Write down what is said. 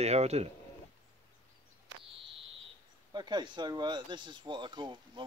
See how I did it. Okay, so this is what I call my